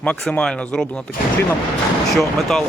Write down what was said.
Максимально зроблено таким чином, що метал.